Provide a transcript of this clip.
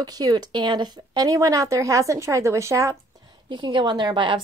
Cute. And if anyone out there hasn't tried the Wish app, you can go on there and buy.